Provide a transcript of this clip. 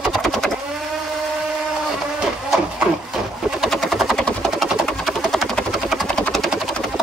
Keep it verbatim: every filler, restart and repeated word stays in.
(no speech)